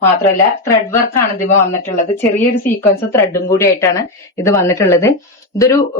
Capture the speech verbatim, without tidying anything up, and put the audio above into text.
മാത്രമല്ല ത്രെഡ് വർക്കാണ് ഇതിമ വന്നിട്ടുള്ളത്. ചെറിയൊരു സീക്വൻസ് ത്രെഡും കൂടി ആയിട്ടാണ് ഇത് വന്നിട്ടുള്ളത്. ഇതൊരു.